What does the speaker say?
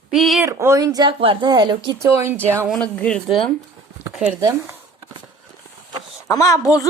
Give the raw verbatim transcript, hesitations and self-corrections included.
Bir oyuncak vardı, Hello Kitty oyuncağı, onu kırdım. Kırdım. Ama bozuk.